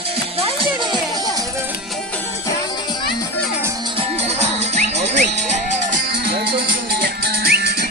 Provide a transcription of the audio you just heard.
Ben de mi? Abi. Gel.